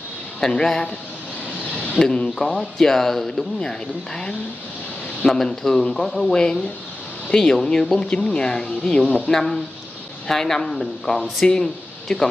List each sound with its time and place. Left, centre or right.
0.4 s speech: centre
2.0 s speech: centre
5.2 s speech: centre
6.3 s speech: centre
9.0 s speech: left
9.3 s speech: centre